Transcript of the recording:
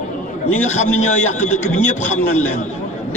Ñi nga xam ne ñoo yàq dëkk bi, ñëpp xam nañ leen.